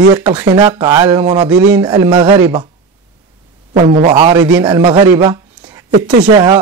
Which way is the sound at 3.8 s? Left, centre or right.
Right.